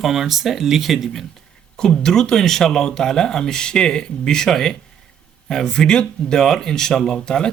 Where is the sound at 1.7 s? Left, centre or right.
Centre.